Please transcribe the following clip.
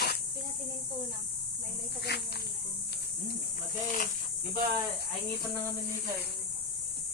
Pinasiminto na. May sa ganun ng ngipon. Magay, di ba, ay ngipon na naman nila.